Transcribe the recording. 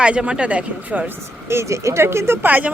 পায়জামাটা দেখেন ফার্স্ট, এই যে এটা কিন্তু পায়জামা।